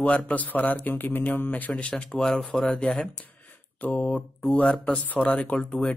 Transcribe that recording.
2r plus 4r, क्योंकि minimum maximum distance 2r और 4r दिया है, तो 2r plus 4r equal to 8।